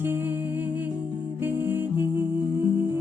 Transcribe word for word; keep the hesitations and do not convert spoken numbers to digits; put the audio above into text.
Війні.